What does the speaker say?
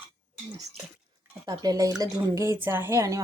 मस्त. आता आपल्याला हिला धुवून घ्यायचं आहे आणि.